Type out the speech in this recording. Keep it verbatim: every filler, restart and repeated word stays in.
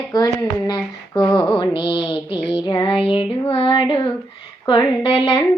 కొన్న కోనేటి రాయడువాడు కొండలంత.